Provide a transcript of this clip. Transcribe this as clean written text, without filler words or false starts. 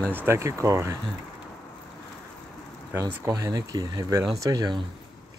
Está que corre. Estamos correndo aqui, Ribeirão Sujão.